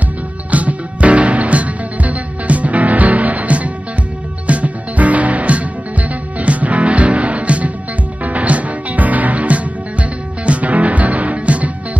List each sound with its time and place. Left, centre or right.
0.5 s music: right